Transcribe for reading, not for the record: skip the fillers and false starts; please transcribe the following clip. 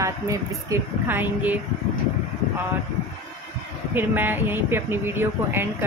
साथ में बिस्किट खाएंगे। और फिर मैं यहीं पे अपनी वीडियो को एंड कर।